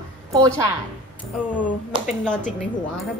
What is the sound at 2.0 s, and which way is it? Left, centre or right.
Speech, centre.